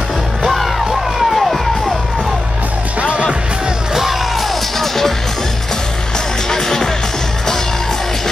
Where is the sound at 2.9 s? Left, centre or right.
Right.